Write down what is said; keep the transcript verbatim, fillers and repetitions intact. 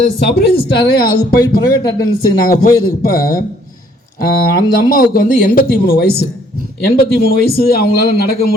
Sub ரெஜிஸ்டாரே அது போய் private அட்டண்டன்ஸுக்கு நாங்கள் போயிருக்கப்ப அந்த அம்மாவுக்கு வந்து எண்பத்தி மூணு வயசு எண்பத்தி மூணு வயசு அவங்களால நடக்க முடியும்.